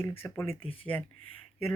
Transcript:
Sa politician. Yun.